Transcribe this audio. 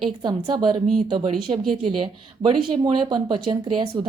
एक चमचाभर मी इथं बडीशेप घेतलेली आहे. बडीशेपमुळे पण पचनक्रिया सुधारते.